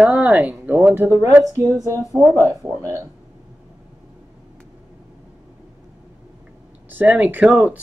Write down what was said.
Going to the Redskins and 4x4 man. Sammie Coates.